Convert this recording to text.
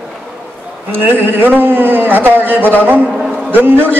유능하다기보다는 능력이.